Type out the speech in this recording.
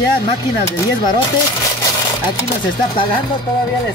Ya máquinas de 10 barotes. Aquí nos está pagando, todavía le